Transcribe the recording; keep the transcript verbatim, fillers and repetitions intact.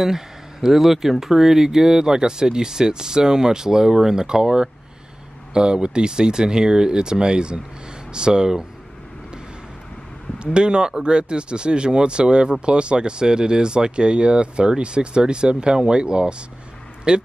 They're looking pretty good. Like I said, you sit so much lower in the car uh, with these seats in here. It's amazing. So do not regret this decision whatsoever. Plus, like I said, it is like a uh, thirty-six, thirty-seven pound weight loss. If